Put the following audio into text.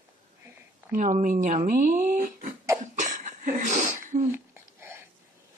Yummy, yummy.